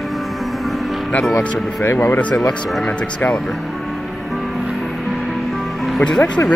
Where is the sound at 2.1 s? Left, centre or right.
Centre.